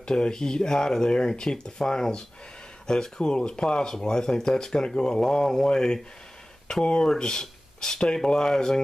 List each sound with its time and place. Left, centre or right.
0.0 s speech: left